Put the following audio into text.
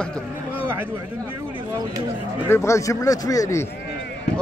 اللي بغى واحد واحد نبيعوا، اللي بغى اللي بغى جملة تبيع ليه.